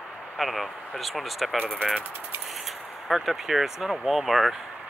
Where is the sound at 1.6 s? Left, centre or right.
Centre.